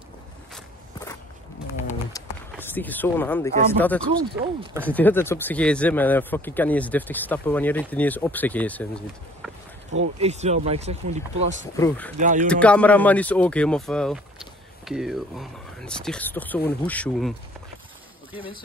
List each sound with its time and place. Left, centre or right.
2.1 s a sound: centre
3.7 s a man's voice: centre
9.9 s speech: right
11.7 s speech: centre
12.2 s speech: right
12.4 s a man's voice: centre